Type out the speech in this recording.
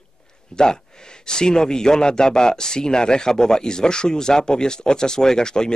Da, sinovi Jonadaba, sina Rehabova, izvršuju zapovijest oca svojega što im je